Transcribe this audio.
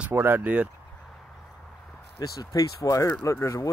That's what I did. This is peaceful out here. Look, there's a